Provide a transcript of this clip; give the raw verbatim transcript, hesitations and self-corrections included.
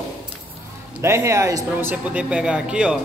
dez reais pra você poder pegar aqui, ó.